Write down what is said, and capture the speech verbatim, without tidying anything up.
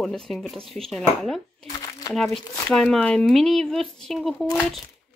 Und deswegen wird das viel schneller alle. Dann habe ich zweimal Mini-Würstchen geholt.